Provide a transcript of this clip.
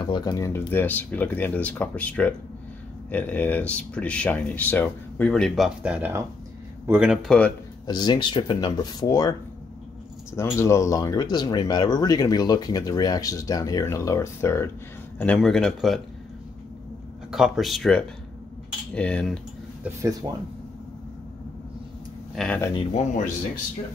Like on the end of this, if you look at the end of this copper strip, it is pretty shiny. So we've already buffed that out. We're going to put a zinc strip in number 4. So that one's a little longer. It doesn't really matter. We're really going to be looking at the reactions down here in the lower third. And then we're going to put a copper strip in the fifth one. And I need one more zinc strip.